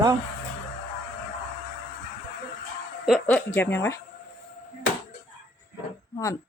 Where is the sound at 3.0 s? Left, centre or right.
Centre.